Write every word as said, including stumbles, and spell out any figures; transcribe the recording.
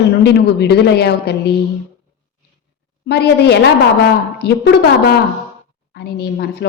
నుండి నువ్వు విడుదలయ్యావు తల్లి. మరి అది ఎలా బాబా, ఎప్పుడు బాబా అని నీ మనసులో.